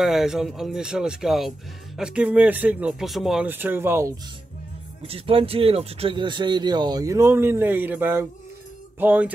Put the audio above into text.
On the oscilloscope, that's giving me a signal plus or minus 2 volts, which is plenty enough to trigger the CDI. You normally need about 0.8